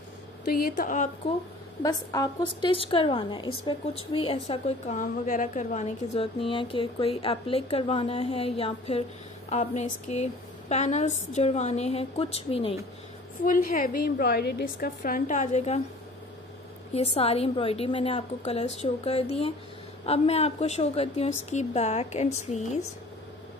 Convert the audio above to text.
तो ये तो आपको बस आपको स्टिच करवाना है, इस पर कुछ भी ऐसा कोई काम वगैरह करवाने की ज़रूरत नहीं है कि कोई एप्लिक करवाना है या फिर आपने इसके पैनल्स जुड़वाने हैं, कुछ भी नहीं। Full heavy embroidered इसका फ्रंट आ जाएगा। ये सारी एम्ब्रॉयडरी मैंने आपको कलर्स शो कर दिए हैं। अब मैं आपको शो करती हूँ इसकी back and sleeves.